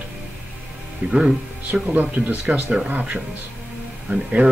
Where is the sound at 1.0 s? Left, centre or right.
Right.